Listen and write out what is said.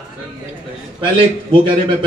पहले वो कह रहे हैं मैं।